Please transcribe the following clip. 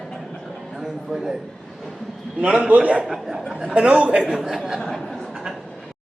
નણંદ બોલે નવું કાઢ્યું.